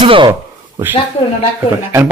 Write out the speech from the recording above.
তো? রাগ করো না, রাগ করো না।